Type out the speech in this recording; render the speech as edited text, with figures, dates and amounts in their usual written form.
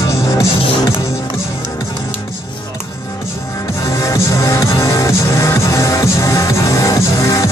(no speech)